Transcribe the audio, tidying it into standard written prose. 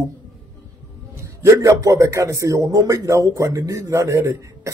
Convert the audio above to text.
Yɛn nua Paul bɛka ne sɛ yɛwɔ nneɛma nyinaa ho kwan na ne nyinaa na ɛyɛ dɛ.